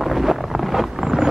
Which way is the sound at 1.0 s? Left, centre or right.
Centre.